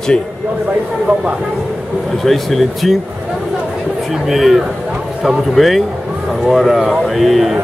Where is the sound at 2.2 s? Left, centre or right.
Centre.